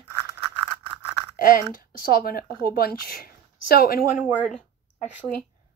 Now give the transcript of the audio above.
And a solvent a whole bunch. So in one word, actually.